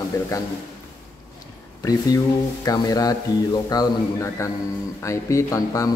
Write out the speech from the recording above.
Tampilkan preview kamera di lokal menggunakan IP tanpa.